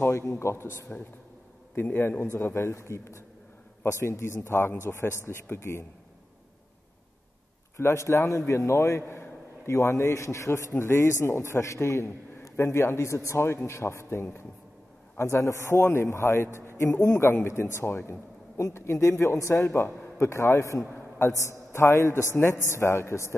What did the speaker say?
Zeugen Gottes fällt, den er in unsere Welt gibt, was wir in diesen Tagen so festlich begehen. Vielleicht lernen wir neu die johannäischen Schriften lesen und verstehen, wenn wir an diese Zeugenschaft denken, an seine Vornehmheit im Umgang mit den Zeugen und indem wir uns selber begreifen als Teil des Netzwerkes der